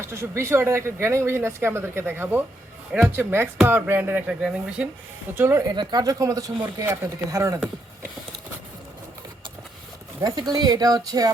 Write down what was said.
820 ওয়াটের একটা grinding machine আজকে আমাদেরকে দেখাবো। এটা হচ্ছে ম্যাক্স পাওয়ার ব্র্যান্ডের একটা গ্রাইন্ডিং মেশিন। তো চলুন এটার কার্যক্ষমতা সম্পর্কে আপনাদেরকে ধারণা দিই। বেসিক্যালি এটা হচ্ছে